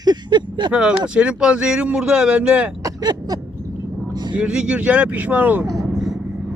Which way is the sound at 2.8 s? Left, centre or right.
Right.